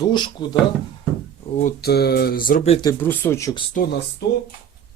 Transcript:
Дошку, да? От, зробити брусочок 100 на 100.